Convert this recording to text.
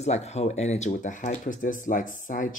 Like hoe energy with the High Priestess, like side.